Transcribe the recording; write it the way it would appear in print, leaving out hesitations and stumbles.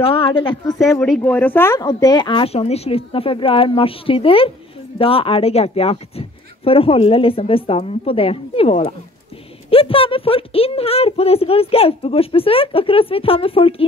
Da er det lett å se hvor de går og sånn, og det er sånn i slutten av februar-mars-tider. Da er det gaupejakt. For å holde liksom bestanden på det nivået, da. Vi tar med folk inn her på det som kalles gaupegårdsbesøk, akkurat som vi tar med folk inn.